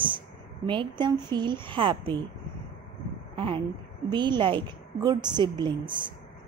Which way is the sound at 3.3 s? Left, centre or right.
Centre.